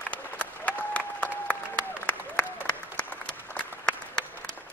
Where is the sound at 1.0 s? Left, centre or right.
Centre.